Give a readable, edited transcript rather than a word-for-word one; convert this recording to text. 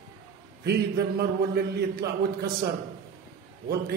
في ذا المروة اللي طلع وتكسر.